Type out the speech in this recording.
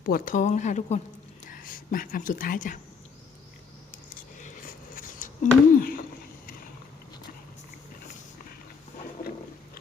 ปวดท้องนะคะทุกคน มาคำสุดท้ายจ้ะ